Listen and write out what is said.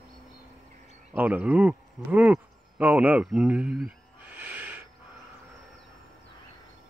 Oh no. Ooh, ooh, oh no.